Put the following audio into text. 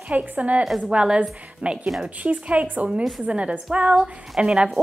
Cakes in it, as well as make, you know, cheesecakes or mousses in it as well. And then I've